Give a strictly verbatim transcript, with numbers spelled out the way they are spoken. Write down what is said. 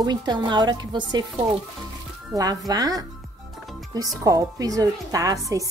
Ou então, na hora que você for lavar os copos ou taças.